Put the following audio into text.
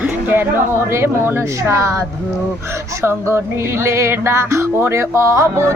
কেন রে মন সাধু সঙ্গ নিলে না ওরে অব।